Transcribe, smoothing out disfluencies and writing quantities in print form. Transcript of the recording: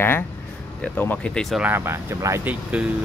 តទៅមក KT Solar បាទចម្លែកតិចគឺ។